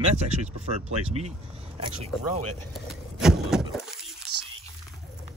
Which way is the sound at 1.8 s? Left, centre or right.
Centre.